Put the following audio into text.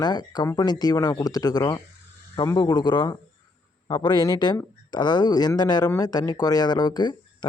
Company தீவனம் கொடுத்துட்ருக்குறோம், கம்பு கொடுக்குறோம். அப்புறம் எனி டைம், அதாவது எந்த நேரமுமே தண்ணி குறையாத அளவுக்கு.